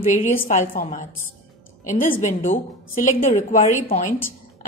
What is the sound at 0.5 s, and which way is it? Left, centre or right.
A woman's voice, left.